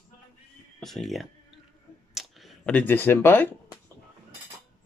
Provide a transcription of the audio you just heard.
Så ja. Og det er december, ikke?